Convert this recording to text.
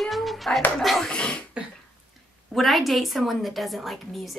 I don't know. Would I date someone that doesn't like music?